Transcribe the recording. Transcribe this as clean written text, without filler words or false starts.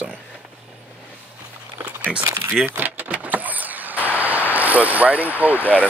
So, exit the vehicle. So it's writing code data.